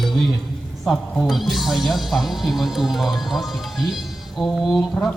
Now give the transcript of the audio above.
เวศสัพโพธิพยสังคิมันตุมาพระสิทธิโอมพระ